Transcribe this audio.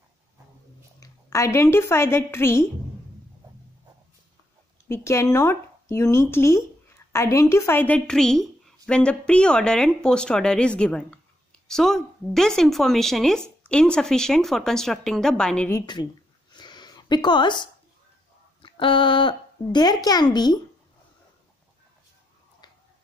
Identify the tree. We cannot uniquely identify the tree when the pre-order and post-order is given. So this information is insufficient for constructing the binary tree, because there can be